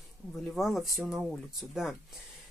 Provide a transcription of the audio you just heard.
Выливала все на улицу, да.